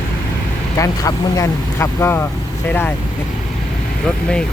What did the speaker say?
การขับเหมือนกัน ขับก็ใช้ได้ รถไม่